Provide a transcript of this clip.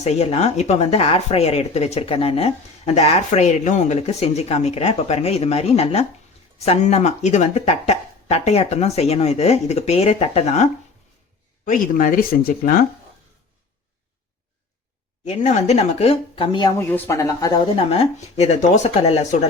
செய்யலாம். இப்போ வந்து ஏர் ஃப்ரையர் எடுத்து வச்சிருக்கேன் நான். அந்த ஏர் ஃப்ரையரிலும் உங்களுக்கு செஞ்சு காமிக்கிறேன். இப்போ பாருங்க, இது மாதிரி நல்லா சன்னமாக இது வந்து தட்டையாட்டம் தான் செய்யணும். இதுக்கு பேரே தட்டை தான். இப்போ இது மாதிரி செஞ்சுக்கலாம். எண்ணெய் வந்து நமக்கு கம்மியாகவும் யூஸ் பண்ணலாம். அதாவது நம்ம இதை தோசைக்கல்லில் சுடலாம்.